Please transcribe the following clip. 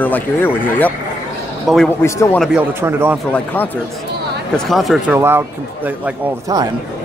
Like your ear would hear, yep. But we still want to be able to turn it on for like concerts, because concerts are allowed like all the time.